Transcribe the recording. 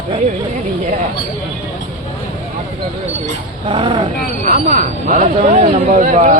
ஆமா. வளர்த்தவனே நம்ம.